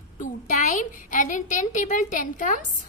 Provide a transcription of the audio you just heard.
2 time, and in 10 table 10 comes.